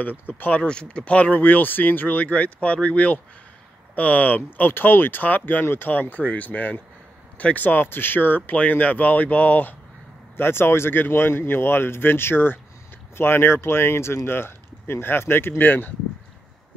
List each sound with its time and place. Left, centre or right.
0.0 s speech: left
0.6 s speech: centre
10.3 s speech: left